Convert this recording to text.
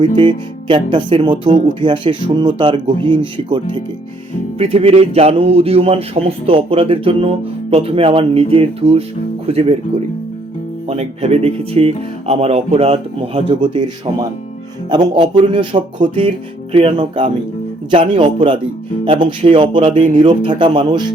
হইতে ক্যাকটাসের মতো উঠে আসে শূন্যতার গহীন শিকড় থেকে। পৃথিবীর এই জানু উদীয়মান সমস্ত অপরাধের জন্য প্রথমে আমার নিজের দোষ খুঁজে বের করি। অনেক ভেবে দেখেছি আমার অপরাধ মহাজগতের সমান এবং অপূরণীয় সব ক্ষতির ক্রীড়ানক আমি। জানি অপরাধী, এবং সেই অপরাধে নীরব থাকা মানুষ।